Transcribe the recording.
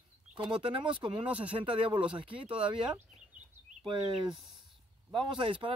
Como tenemos como unos 60 diábolos aquí todavía, pues vamos a disparar.